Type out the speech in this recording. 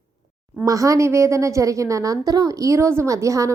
మహానివేదన జరిగిన అనంతరం ఈరోజు మధ్యాహ్నం.